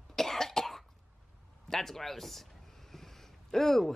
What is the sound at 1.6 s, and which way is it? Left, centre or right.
Speech, centre.